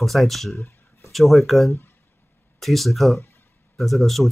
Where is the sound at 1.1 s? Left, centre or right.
Centre.